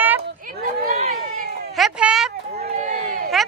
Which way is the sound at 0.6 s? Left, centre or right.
Right.